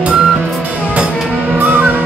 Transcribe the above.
(no speech)